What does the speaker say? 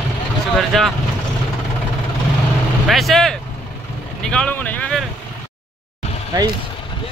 सुधर जा। वैसे निकालूंगा नहीं मैं फिर। गाइस।